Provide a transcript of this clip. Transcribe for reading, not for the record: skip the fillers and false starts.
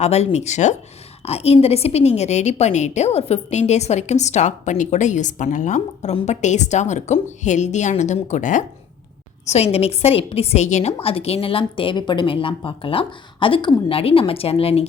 அவல் மிக்சர். இந்த ரெசிபி நீங்கள் ரெடி பண்ணிவிட்டு ஒரு 15 டேஸ் வரைக்கும் ஸ்டாக் பண்ணி கூட யூஸ் பண்ணலாம். ரொம்ப டேஸ்ட்டாகவும் இருக்கும், ஹெல்த்தியானதும் கூட. ஸோ இந்த மிக்சர் எப்படி செய்யணும், அதுக்கு என்னெல்லாம் தேவைப்படும் எல்லாம் பார்க்கலாம். அதுக்கு முன்னாடி நம்ம சேனலை நீங்கள்